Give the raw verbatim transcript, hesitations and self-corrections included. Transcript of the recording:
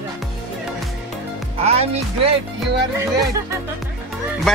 I am great, you are great.